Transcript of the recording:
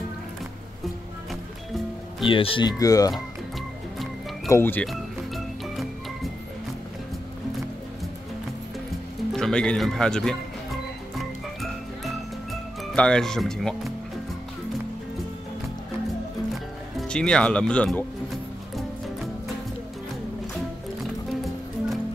也是一个购物节，准备给你们拍下这片，大概是什么情况？今天啊人不是很多。